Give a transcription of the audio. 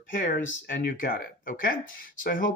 Pairs, and you got it, okay? So I hope